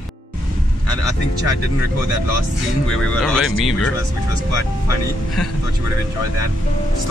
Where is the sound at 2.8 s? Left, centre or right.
Left.